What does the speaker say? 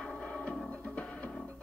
(no speech)